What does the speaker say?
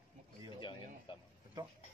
Iyo. Jangan pertama. Betul.